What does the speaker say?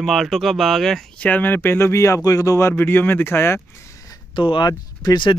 माल्टों का बाग है, शायद मैंने पहले भी आपको एक दो बार वीडियो में दिखाया है, तो आज फिर से।